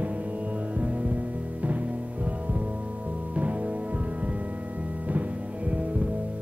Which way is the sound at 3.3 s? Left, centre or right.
Right.